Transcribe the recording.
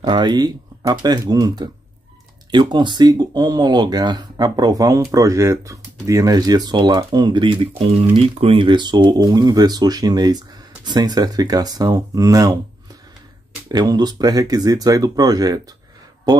Aí a pergunta: eu consigo homologar, aprovar um projeto de energia solar on-grid com um microinversor ou um inversor chinês sem certificação? Não. É um dos pré-requisitos aí do projeto.